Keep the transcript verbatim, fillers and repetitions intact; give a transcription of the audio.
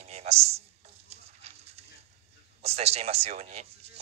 見えます。お伝えしていますように。